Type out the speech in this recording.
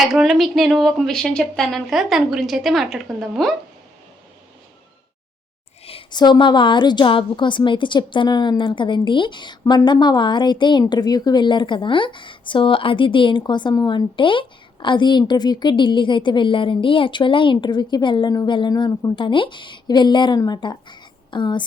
బ్యాక్గ్రౌండ్లో మీకు నేను ఒక విషయం చెప్తాను కదా, దాని గురించి అయితే మాట్లాడుకుందాము. సో మా వారు జాబ్ కోసం అయితే చెప్తాను అని అన్నాను కదండి. మొన్న మా వారు అయితే ఇంటర్వ్యూకి వెళ్ళారు కదా. సో అది దేనికోసము అంటే అది ఇంటర్వ్యూకి ఢిల్లీకి అయితే వెళ్ళారండి. యాక్చువల్గా ఇంటర్వ్యూకి వెళ్ళను వెళ్ళను అనుకుంటానే వెళ్ళారనమాట.